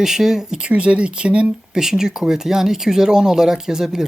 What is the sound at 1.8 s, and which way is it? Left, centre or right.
Speech, centre.